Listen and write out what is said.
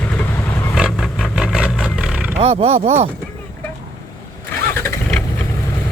พอพอพอ